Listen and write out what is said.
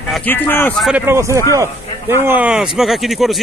Aqui que nem eu falei pra vocês aqui, ó. Tem umas bancas aqui de couro.